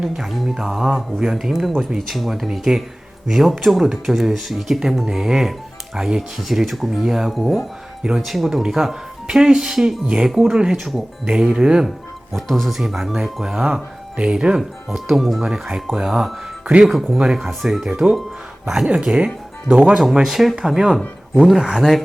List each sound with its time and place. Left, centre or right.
0.2 s speech: centre
12.3 s speech: centre
12.7 s speech: centre
18.9 s speech: centre
20.1 s speech: centre